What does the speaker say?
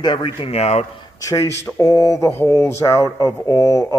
Everything out, chased all the holes out of all